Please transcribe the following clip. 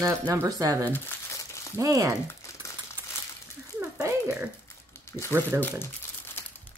Up number 7. Man, I hurt my finger. Just rip it open.